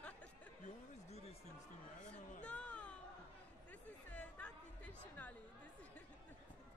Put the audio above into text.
You always do these things to me. I don't know why. No, this is not intentionally. This is.